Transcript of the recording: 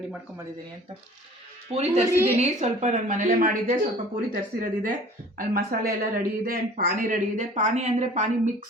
Ready ಮಾಡ್ಕೊಂಬಂದಿದ್ದೀನಿ ಅಂತ. ಪೂರಿ ತರಿಸಿದ್ದೀನಿ ಸ್ವಲ್ಪ, ನಾನು ಮನೇಲೇ ಮಾಡಿದ್ದೆ, ಸ್ವಲ್ಪ ಪೂರಿ ತರಿಸಿರೋದಿದೆ. ಅಲ್ಲಿ ಮಸಾಲೆ ಎಲ್ಲ ರೆಡಿ ಇದೆ ಆ್ಯಂಡ್ ಪಾನಿ ರೆಡಿ ಇದೆ. ಪಾನಿ ಅಂದರೆ ಪಾನಿ ಮಿಕ್ಸ್.